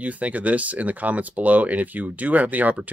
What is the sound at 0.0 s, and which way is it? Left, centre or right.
Speech, right.